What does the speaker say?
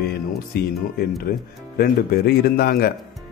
வேணு சீனு என்று 2 பேர் இருந்தாங்க.